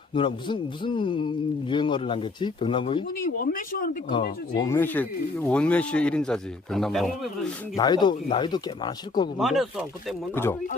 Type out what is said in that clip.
누나 무슨 유행어를 남겼지? 백남봉이? 분이 원맨쇼 하는데 끝내주지. 원맨쇼 1인자지, 백남봉. 나이도 꽤 많으실 거고. 많았어. 그때 뭐 그죠?